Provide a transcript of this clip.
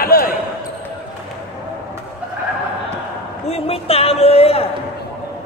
เลย กูยังไม่ตามเลยอ่ะ